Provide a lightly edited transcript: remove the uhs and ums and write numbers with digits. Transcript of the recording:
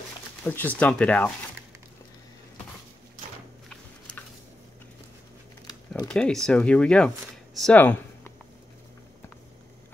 Let's just dump it out. Okay, so here we go. So,